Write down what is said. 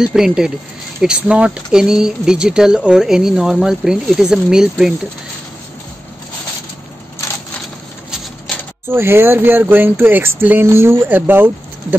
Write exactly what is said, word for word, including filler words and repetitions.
Printed. It's not any digital or any normal print, it is a mill print. So here we are going to explain you about the